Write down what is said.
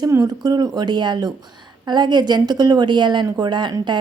మురుకులు వడియాలు, అలాగే జంతికలు వడియాలని కూడా అంటారు.